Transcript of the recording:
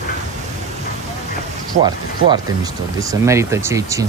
Foarte, foarte mișto. Deci se merită cei 5